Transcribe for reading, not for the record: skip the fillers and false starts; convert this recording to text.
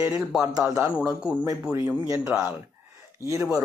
நேரில் பார்த்தால்தான் உனக்கு உண்மை புரியும் என்றார். இருவரும்.